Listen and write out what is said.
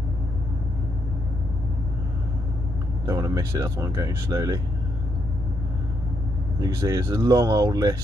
Don't want to miss it, that's why I'm going slowly. You can see it's a long old list.